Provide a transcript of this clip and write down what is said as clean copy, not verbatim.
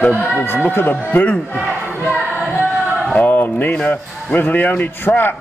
Look at the boot. Oh, Nina with Leonie trapped.